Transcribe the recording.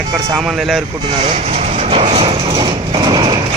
ఎక్కడ సామాన్లు ఎలా ఎరుక్కుంటున్నారు.